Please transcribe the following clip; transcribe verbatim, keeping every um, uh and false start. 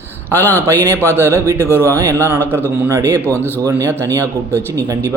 அதெல்லாம் அந்த பையனே பார்த்ததில் வீட்டுக்கு வருவாங்க. எல்லாம் நடக்கிறதுக்கு முன்னாடியே இப்போ வந்து சுகன்யா தனியாக கூப்பிட்டு வச்சு நீ கண்டிப்பாக.